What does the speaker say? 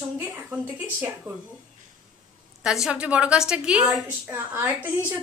সঙ্গে এখন থেকে শেয়ার করব। তার সবচেয়ে বড় কাজটা কি? আর আরেকটা জিনিস।